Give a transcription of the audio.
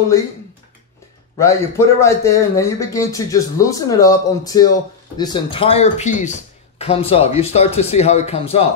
Right, you put it right there, and then you begin to just loosen it up until this entire piece comes off. You start to see how it comes off.